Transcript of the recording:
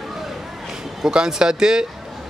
Kokanisa te.